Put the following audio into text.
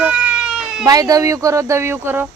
Bye, दव you करो, दव यू करो.